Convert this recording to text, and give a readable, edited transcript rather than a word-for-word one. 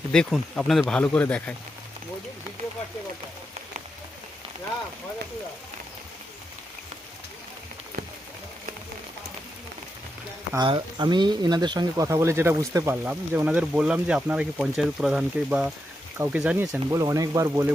দেখুন, আপনাদের ভালো করে দেখায়। আর আমি এনাদের সঙ্গে কথা বলে যেটা বুঝতে পারলাম যে ওনাদের বললাম যে আপনারা কি পঞ্চায়েত প্রধানকে বা কাউকে জানিয়েছেন, বলে অনেকবার বলে।